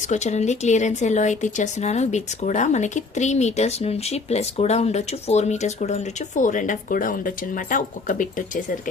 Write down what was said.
తీసుకొచ్చానండి. క్లియరెన్స్ సేల్లో అయితే ఇచ్చేస్తున్నాను. బిట్స్ కూడా మనకి 3 మీటర్స్ నుంచి ప్లస్ కూడా ఉండొచ్చు, 4 మీటర్స్ కూడా ఉండొచ్చు, 4.5 కూడా ఉండొచ్చు అనమాట ఒక్కొక్క బిట్ వచ్చేసరికి.